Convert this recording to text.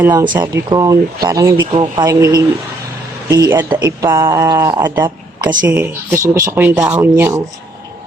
Lang sabi ko, parang hindi ko kayang ipa-adapt kasi gustong gusto ko yung dahon niya. Oh.